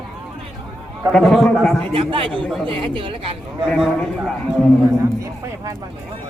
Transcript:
กับโทรศัพท์ จำได้อยู่ผมจะให้เจอแล้วกัน แม่นอน